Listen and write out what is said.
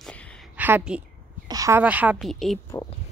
Have a happy April.